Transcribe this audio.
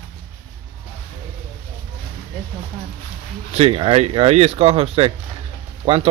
Esa parte. Sí, ahí escoge usted. ¿Cuánto?